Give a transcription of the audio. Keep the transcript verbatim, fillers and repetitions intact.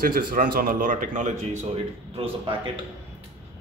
Since it runs on a LoRa technology, so it throws a packet.